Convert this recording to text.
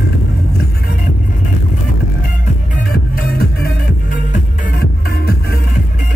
(no speech)